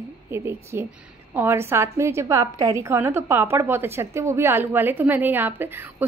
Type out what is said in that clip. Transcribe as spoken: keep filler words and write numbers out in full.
ये देखिए। और साथ में जब आप तहरी खाओ ना तो पापड़ बहुत अच्छे लगते हैं, वो भी आलू वाले। तो मैंने यहाँ पे उस।